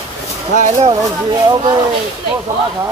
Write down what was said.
ถ่ายแล้วเราสิเอาไปโฆษณาขาย